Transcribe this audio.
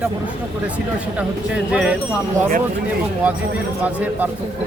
প্রশ্ন করেছিল সেটা হচ্ছে যে ফরজ এবং ওয়াজিবের মাঝে পার্থক্য।